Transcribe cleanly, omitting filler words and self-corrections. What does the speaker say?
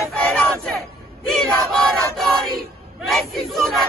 Feroce di lavoratori messi su una